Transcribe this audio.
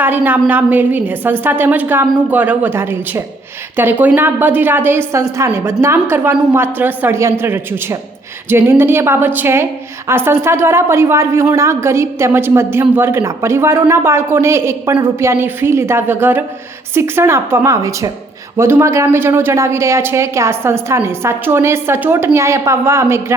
સારી નામના મેળવીને સંસ્થા તેમજ ગામનું ગૌરવ વધારેલ છે. ત્યારે કોઈના બદ ઇરાદે સંસ્થાને બદનામ કરવાનું માત્ર ષડયંત્ર રચ્યું છે, જે નિંદનીય બાબત છે. આ સંસ્થા દ્વારા પરિવાર વિહોણા, ગરીબ તેમજ મધ્યમ વર્ગના પરિવારોના બાળકોને એક પણ રૂપિયાની ફી લીધા વગર શિક્ષણ આપવામાં આવે છે. વધુમાં ગ્રામ્યજનો જણાવી રહ્યા છે કે આ સંસ્થાને સાચો અને સચોટ ન્યાય અપાવવા અમે.